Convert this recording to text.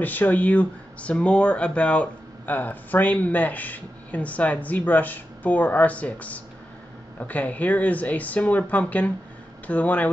To show you some more about frame mesh inside ZBrush 4R6. Okay, here is a similar pumpkin to the one I